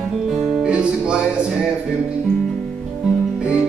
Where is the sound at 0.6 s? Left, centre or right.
Centre.